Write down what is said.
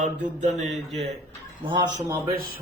উদ্যানে যে মহাসমাবেশ।